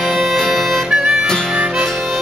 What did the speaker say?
(no speech)